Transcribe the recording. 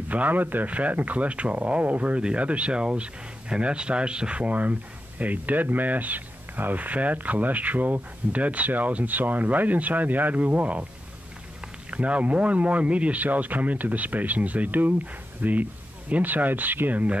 Vomit their fat and cholesterol all over the other cells, and that starts to form a dead mass of fat, cholesterol, dead cells, and so on, right inside the artery wall. Now, more and more media cells come into the space, and as they do, the inside skin, that